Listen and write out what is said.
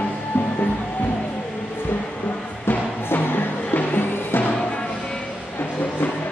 (no speech)